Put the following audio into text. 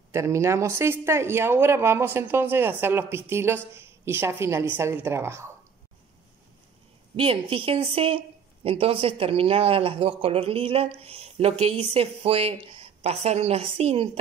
Terminamos esta y ahora vamos entonces a hacer los pistilos y ya finalizar el trabajo. Bien, fíjense, entonces terminadas las dos color lila, lo que hice fue pasar una cinta.